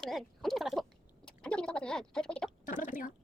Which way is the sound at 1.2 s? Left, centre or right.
Centre.